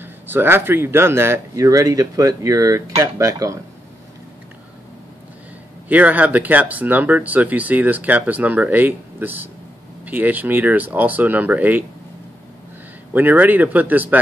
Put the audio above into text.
So after you've done that, you're ready to put your cap back on. Here I have the caps numbered, so if you see this cap is number 8, this pH meter is also number 8. When you're ready to put this back